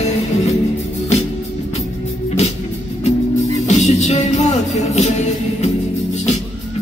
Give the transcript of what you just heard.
You should trademark your face.